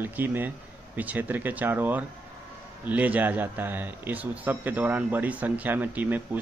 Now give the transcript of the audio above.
में भी क्षेत्र के चारों ओर ले जाया जाता है। इस उत्सव के दौरान बड़ी संख्या में टीमें।